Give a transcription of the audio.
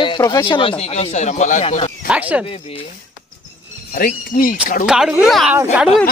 Profession. Action. అరే నీ కడుగురా, కడుగు.